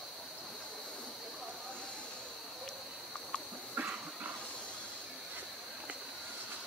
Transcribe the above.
(no speech)